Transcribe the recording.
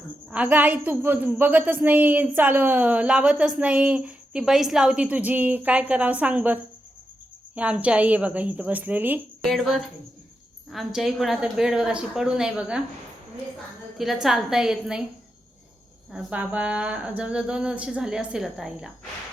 अगं आई, तू बघतच नाही, लावतच नाही, ती बाईच लावती तुझी. काय करावं सांग बर. हे आमची आई आहे बघा इथं बसलेली बेडवर. आमची आई पण आता बेडवर अशी पडू नाही बघा, तिला चालता येत नाही. बाबा जवळजवळ 2 वर्ष झाले असतील आता आईला.